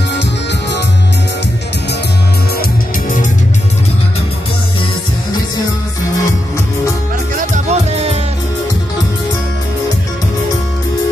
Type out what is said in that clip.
Para que no te aburres.